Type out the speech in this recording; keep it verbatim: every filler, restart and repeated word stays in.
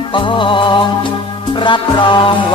ปอง รับรอง